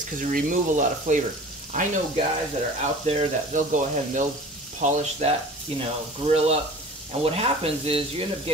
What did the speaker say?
Because you remove a lot of flavor. I know guys that are out there that they'll go ahead and they'll polish that, grill up. And what happens is you end up getting